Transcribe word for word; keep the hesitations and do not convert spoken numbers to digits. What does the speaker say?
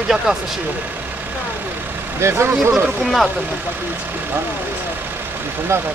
De acasă și eu. Deci nu pentru cumnată, mă. Da? E cumnata.